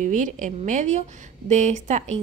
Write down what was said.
Vivir en medio de esta.